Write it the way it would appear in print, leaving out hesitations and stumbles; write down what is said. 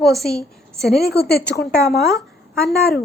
పోసి శనిని తెచ్చుకుంటామా అన్నారు.